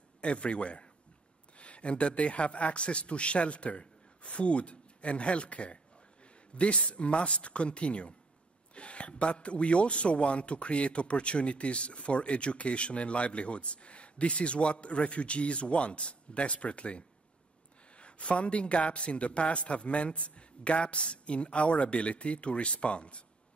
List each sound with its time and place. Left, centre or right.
0.2 s speech: left